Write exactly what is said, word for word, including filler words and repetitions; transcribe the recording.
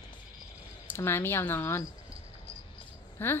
ทำไมไม่ยอมนอน ฮะ